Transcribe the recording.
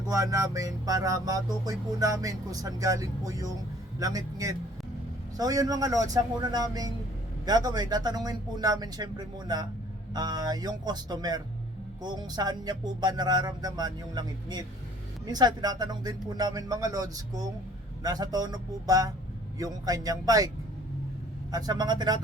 Ginagawa namin para matukoy po namin kung saan galing po yung langitngit. So yun mga lods, ang una naming gagawin, tatanungin po namin syempre muna yung customer kung saan niya po ba nararamdaman yung langitngit. Minsan tinatanong din po namin mga lods kung nasa tono po ba yung kanyang bike. At sa mga tinatanong